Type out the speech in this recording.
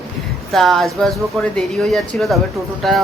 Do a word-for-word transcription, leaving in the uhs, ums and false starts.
তা আসবো আসবো করে দেরি হয়ে যাচ্ছিলো, তবে টোটোটা।